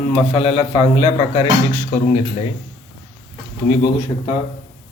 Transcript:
मसाल्याला चांगल्या प्रकारे मिक्स करून घेतलं आहे. तुम्ही बघू शकता.